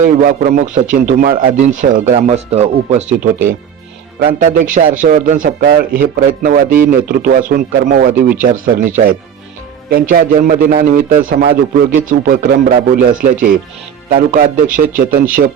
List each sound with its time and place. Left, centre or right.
0.0 s speech: right
4.2 s speech: right
9.9 s speech: right